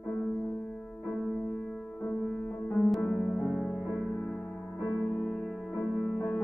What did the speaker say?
(no speech)